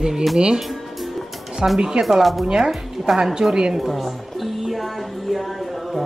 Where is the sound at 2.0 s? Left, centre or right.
Centre.